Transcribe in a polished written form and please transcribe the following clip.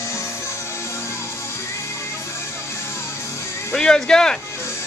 What do you guys got?